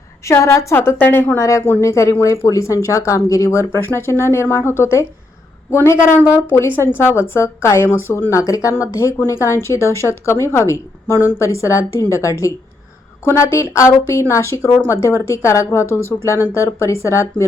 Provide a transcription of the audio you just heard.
शहरात सातत्याने होणाऱ्या गुन्हेगारीमुळे पोलिसांच्या कामगिरीवर प्रश्नचिन्ह निर्माण होत होते. गुन्हेगारांवर पोलिसांचा वचक कायम असून नागरिकांमध्ये गुन्हेगारांची दहशत कमी व्हावी म्हणून परिसरात धिंड काढली. खुनातील आरोपी नाशिक रोड मध्यवर्ती कारागृहातून सुटल्यानंतर परिसरात.